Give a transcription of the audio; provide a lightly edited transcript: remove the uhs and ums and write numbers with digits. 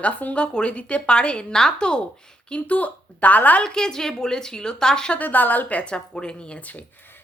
ফুঙ্গা করে দিতে পারে না তো, কিন্তু দালালকে যে বলেছিল তার সাথে দালাল প্যাচ আপ করে নিয়েছে।